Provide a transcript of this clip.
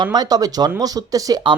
জন্মায়, তবে জন্মসূত্রে সে।